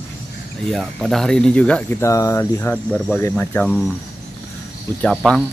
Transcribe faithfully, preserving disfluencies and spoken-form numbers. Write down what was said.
Ya, pada hari ini juga kita lihat berbagai macam ucapan.